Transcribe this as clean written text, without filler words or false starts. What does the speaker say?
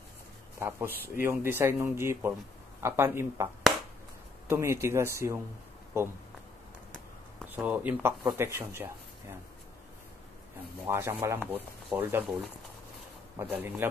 Tapos, yung design ng G-form, upon impact, tumitigas yung foam. So, impact protection siya. Yan. Yan. Mukha siyang malambot, foldable, madaling